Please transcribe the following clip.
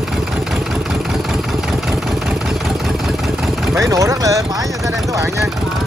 Máy nổ rất là êm ái nha các anh em các bạn nha.